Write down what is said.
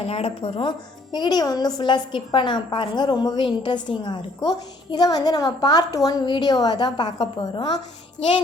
விளையாட போகிறோம். வீடியோ வந்து ஃபுல்லாக ஸ்கிப் பண்ண பாருங்கள், ரொம்பவே இன்ட்ரெஸ்டிங்காக இருக்கும். இதை வந்து நம்ம பார்ட் 1 வீடியோவாக தான் பார்க்க போகிறோம். ஏன்?